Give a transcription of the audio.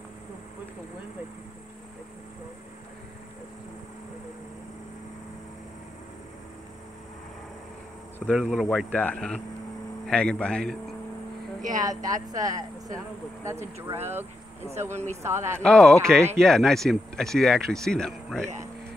With the wind, they can control it. So there's a little white dot, huh? Hanging behind it. Yeah, that's a drogue. And so when we saw that in the Oh, okay. sky, Yeah, and I see 'em. I actually see them, right. Yeah.